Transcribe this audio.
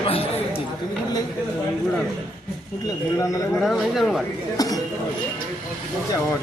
ठीक आहे. तुम्ही कुठले? कुठले? बुलढाणाला. बुलढाणा म्हणजे जवळ. कोणत्या?